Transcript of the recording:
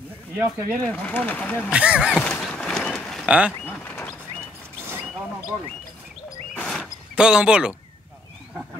Y los que vienen son bolos también. ¿Ah? No, no, bolos. Todos son bolos.